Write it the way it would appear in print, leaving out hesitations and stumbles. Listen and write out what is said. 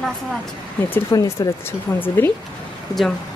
Нет, телефон не оставляй, телефон забери. Идем.